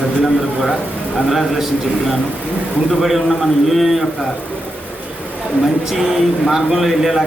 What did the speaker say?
సభ్యులందరూ కూడా కంగ్రాచులేషన్ చెప్తున్నాను. కుంటుపడి ఉన్న మన యూనియన్ యొక్క మంచి మార్గంలో వెళ్ళేలా.